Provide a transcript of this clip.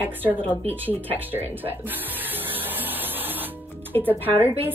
Extra little beachy texture into it. It's a powdered base.